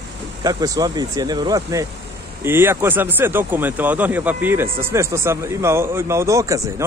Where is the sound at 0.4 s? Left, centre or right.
Centre.